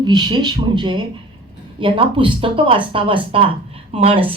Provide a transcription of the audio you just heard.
विशेष म्हणजे यांना पुस्तकं वाचता वाचता माणसं.